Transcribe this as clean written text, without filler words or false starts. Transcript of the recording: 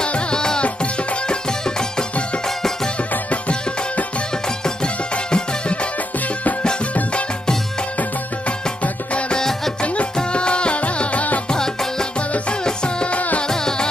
ڪڪر اچن ڪارا، بادل برسن سارا.